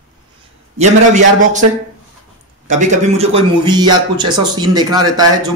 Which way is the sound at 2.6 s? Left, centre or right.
Centre.